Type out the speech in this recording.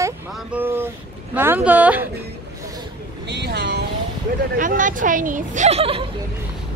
Mambo. Mambo. I'm not Chinese.